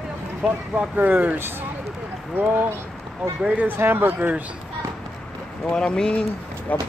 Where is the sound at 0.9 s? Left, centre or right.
Right.